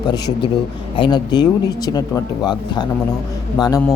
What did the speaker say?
పరిశుద్ధుడు అయిన దేవుని ఇచ్చినటువంటి వాగ్దానమును మనము.